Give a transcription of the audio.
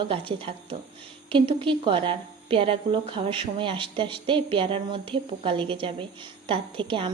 গাছে থাকতো। কিন্তু কি করার, পেয়ারাগুলো খাওয়ার সময় আসতে আসতে পেয়ারার মধ্যে পোকা লেগে যাবে। তার থেকে।